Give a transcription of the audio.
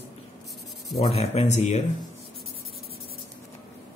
What happens here?